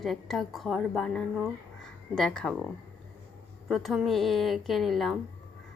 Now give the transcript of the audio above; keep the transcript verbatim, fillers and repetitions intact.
একটা ঘর বানানো দেখাবো। প্রথমে এঁকে নিলাম।